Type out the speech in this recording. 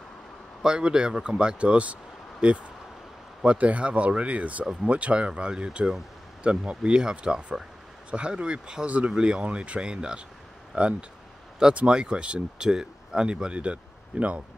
Why would they ever come back to us if what they have already is of much higher value to them than what we have to offer? So how do we positively only train that? And that's my question to anybody that, you know,